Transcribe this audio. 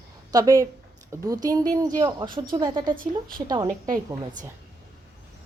তবে 2-3 দিন যে অসহ্য ব্যথাটা ছিল সেটা অনেকটাই কমেছে।